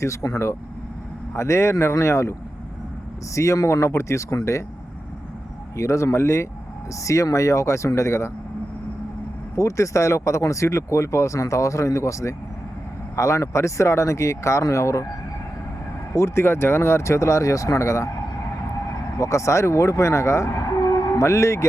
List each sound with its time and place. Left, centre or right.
0.0 s speech: left
3.3 s speech: left
5.7 s speech: left
9.6 s speech: left
16.1 s speech: left
19.2 s speech: left
20.8 s a sound: left